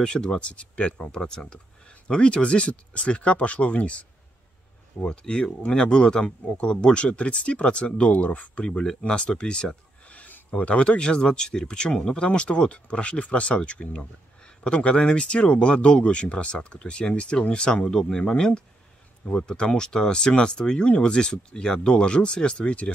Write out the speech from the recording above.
Вообще 25, по-моему, процентов. Но видите, вот здесь вот слегка пошло вниз. Вот. И у меня было там около больше 30% долларов прибыли на 150. Вот. А в итоге сейчас 24. Почему? Ну, потому что вот, прошли в просадочку немного. Потом, когда я инвестировал, была долгая очень просадка. То есть я инвестировал не в самый удобный момент. Вот, потому что с 17 июня, вот здесь вот я доложил средства, видите,